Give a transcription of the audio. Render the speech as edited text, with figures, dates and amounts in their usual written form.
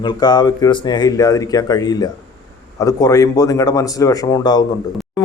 നിങ്ങൾക്ക് ആ വ്യക്തിയുടെ സ്നേഹം ഇല്ലാതിരിക്കാൻ കഴിയില്ല. അത് കുറയുമ്പോൾ നിങ്ങളുടെ മനസ്സിൽ വിഷമം ഉണ്ടാവുന്നുണ്ട്.